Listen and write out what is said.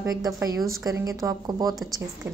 एक दफ़ा यूज़ करेंगे तो आपको बहुत अच्छे इसके।